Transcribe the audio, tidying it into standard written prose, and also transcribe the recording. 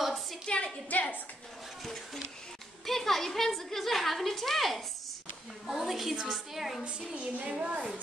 Sit down at your desk. Pick up your pencil because we're having a test. All the kids were staring, sitting in their rows.